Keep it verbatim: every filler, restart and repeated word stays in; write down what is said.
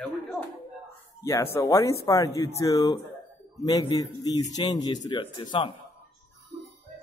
There we go. Yeah, so what inspired you to make the, these changes to the, to the song?